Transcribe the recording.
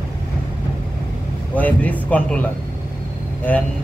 Weighbridge controller and.